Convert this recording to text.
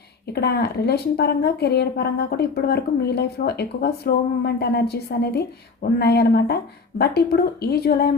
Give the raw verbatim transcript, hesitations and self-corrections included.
ఇక్కడ రిలేషన్ పరంగా, కెరియర్ పరంగా కూడా ఇప్పటి వరకు మీ లైఫ్లో ఎక్కువగా slow moment energies అనేది ఉన్నాయన్నమాట. బట్ ఇప్పుడు ఈ జూలై.